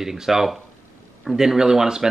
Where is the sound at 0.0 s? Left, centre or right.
Centre.